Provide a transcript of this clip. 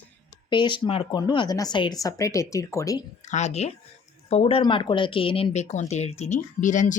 Paste ಮಾಡಿಕೊಂಡು ಅದನ್ನು side separate ಎತ್ತಿಟ್ಕೊಳ್ಳಿ. ಹಾಗೆ ಪೌಡರ್ ಮಾಡ್ಕೊಳ್ಳೋಕ್ಕೆ ಏನೇನು ಬೇಕು ಅಂತ ಹೇಳ್ತೀನಿ. ಬಿರಂಜಿ.